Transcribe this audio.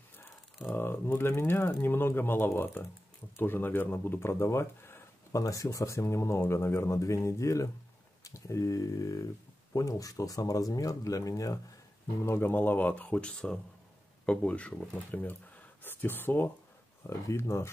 Но для меня немного маловато. Тоже, наверное, буду продавать. Поносил совсем немного, наверное, 2 недели. И понял, что сам размер для меня немного маловат. Хочется побольше. Вот, например, с Tissot видно,